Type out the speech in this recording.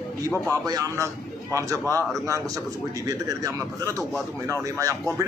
ꯏꯕ ꯄꯥꯕ ꯌꯥꯝꯅ ꯄꯥꯝꯖꯕ, ꯑꯗꯨ ꯉꯥꯡꯕ ꯁꯛꯄꯁꯨ ꯑꯩꯈꯣꯏ ꯗꯤꯕꯦꯠꯇ ꯀꯔꯤꯗ ꯌꯥꯝꯅ ꯐꯖꯅ ꯇꯧꯕ ꯑꯗꯨꯝꯕ ꯏꯅꯥꯎꯅꯤ꯫ ꯃꯥ ꯌꯥꯝ ꯀꯣꯟꯐꯤꯗꯦꯟ꯫